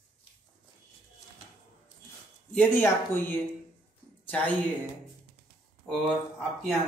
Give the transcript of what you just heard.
यदि आपको ये चाहिए है और आपके यहाँ।